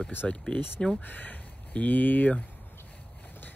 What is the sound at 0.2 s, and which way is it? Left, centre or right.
Speech, centre.